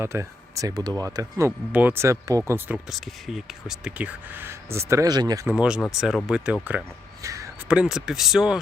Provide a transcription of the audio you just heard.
Цей будувати. Ну, бо це по конструкторських якихось таких застереженнях не можна це робити окремо. В принципі, все.